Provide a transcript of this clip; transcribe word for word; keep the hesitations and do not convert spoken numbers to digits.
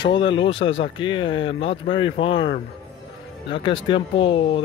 Show de luces aquí en Knott's Berry Farm, ya que es tiempo.